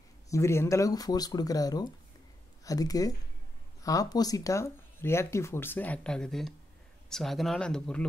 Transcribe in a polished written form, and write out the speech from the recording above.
இவர் எந்த அளவுக்கு ஃபோர்ஸ் கொடுக்குறாரோ அதுக்கு ஆப்போசிட்டாக reactive force act ஆகுது. ஸோ அதனால் அந்த பொருள்.